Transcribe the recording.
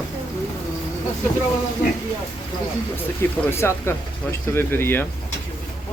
Ось такі поросятка, бачите, вибір є.